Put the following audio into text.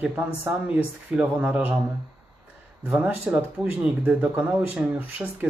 Pan sam jest chwilowo narażony. 12 lat później, gdy dokonały się już wszystkie